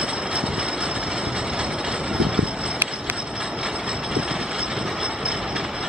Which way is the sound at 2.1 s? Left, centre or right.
Right.